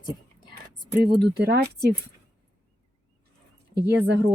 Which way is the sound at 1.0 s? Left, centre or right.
Right.